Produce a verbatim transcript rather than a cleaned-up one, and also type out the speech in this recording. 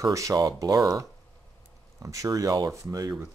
Kershaw Blur. I'm sure y'all are familiar with